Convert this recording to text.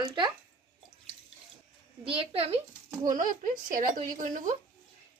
জলটা দিয়ে একটা আমি ঘন একটা সেরা তৈরি করে নেব।